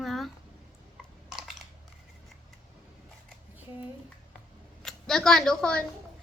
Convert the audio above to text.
แล้ว โอเค เดี๋ยวก่อนทุกคน